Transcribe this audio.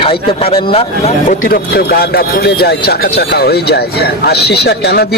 খাইতে পারেন না, অতিরিক্ত গাটা ফুলে যায়, চাকা চাকা হয়ে যায়। আর সীসা কেন?